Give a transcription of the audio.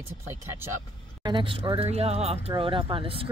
To play catch up. My next order, y'all, I'll throw it up on the screen.